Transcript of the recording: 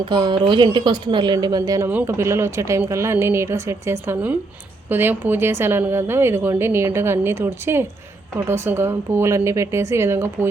ఇంకా రోజు ఇంటికి వస్తున్నారులేండి మధ్యాహ్నము. ఇంకా పిల్లలు వచ్చే టైం కల్లా అన్నీ నీట్గా సెట్ చేస్తాను. ఉదయం పూజ చేశాను కదా, ఇదిగోండి నీట్గా అన్నీ తుడిచి ఫొటోస్ ఇంకా పువ్వులన్నీ పెట్టేసి ఈ విధంగా పూజ.